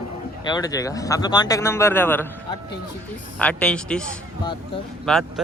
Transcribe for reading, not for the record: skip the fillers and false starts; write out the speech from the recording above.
एवढंच आहे का? आपला कॉन्टॅक्ट नंबर द्या बरं. 8830. 8830. 72. 72.